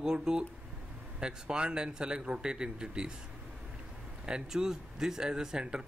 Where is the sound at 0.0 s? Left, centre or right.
Centre.